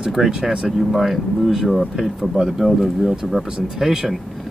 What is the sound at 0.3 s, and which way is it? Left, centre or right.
Speech, right.